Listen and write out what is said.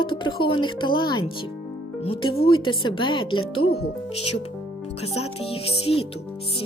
Прихованих талантів. Мотивуйте себе для того, щоб показати їх світу.